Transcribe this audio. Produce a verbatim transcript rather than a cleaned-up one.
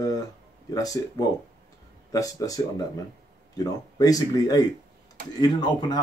Uh, yeah, that's it. Well, that's that's it on that, man. You know, basically, hey, he didn't open house.